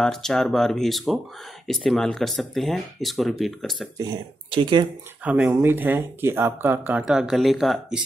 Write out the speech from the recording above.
4 बार भी इसको इस्तेमाल कर सकते हैं, इसको रिपीट कर सकते हैं। ठीक है, हमें उम्मीद है कि आपका कांटा गले का इसी।